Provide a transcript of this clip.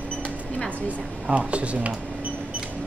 密码输一下。好，谢谢你啊。